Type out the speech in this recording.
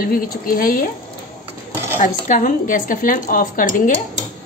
भी चुकी है ये। अब इसका हम गैस का फ्लेम ऑफ कर देंगे।